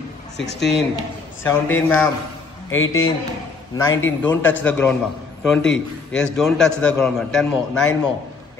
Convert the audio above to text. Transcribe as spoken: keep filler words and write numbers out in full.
Sixteen, seventeen ma'am, eighteen, nineteen, don't touch the ground ma'am. Twenty, yes, don't touch the ground ma'am. Ten more, nine more.